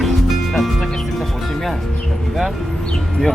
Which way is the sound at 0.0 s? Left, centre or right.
Centre.